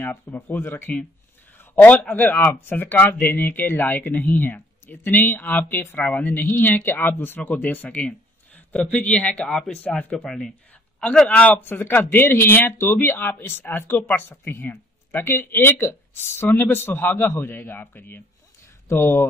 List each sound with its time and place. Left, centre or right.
0.0 s a man's voice: left
10.1 s a man's voice: centre; by 19.2 s left